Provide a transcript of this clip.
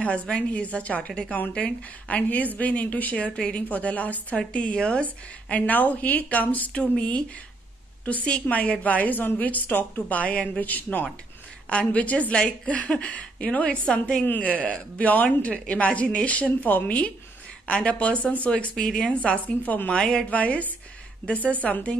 Husband, he is a chartered accountant and he's been into share trading for the last 30 years, and now he comes to me to seek my advice on which stock to buy and which not, and which is like, it's something beyond imagination for me, and a person so experienced asking for my advice, this is something.